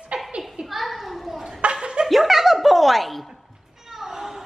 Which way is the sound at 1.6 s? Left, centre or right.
Right.